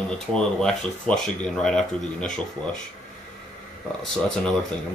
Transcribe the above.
The toilet will actually flush again right after the initial flush. So that's another thing I'm